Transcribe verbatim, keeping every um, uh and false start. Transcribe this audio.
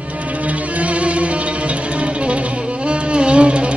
(no speech)